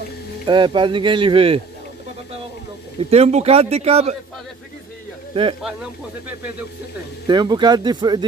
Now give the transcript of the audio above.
É, para ninguém lhe ver. E tem um bocado de cabra. Fazer freguesia. Mas não você perder o que você tem. Tem um bocado de